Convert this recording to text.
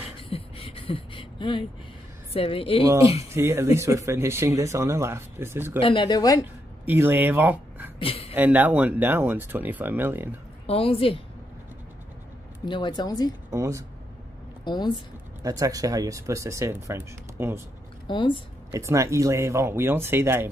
7, 8. Well, see, at least we're finishing this on a laugh. This is good. Another one. 11. And that one's 25 million. 11. You know what's 11? 11. 11. That's actually how you're supposed to say it in French. 11. 11. It's not 11. We don't say that.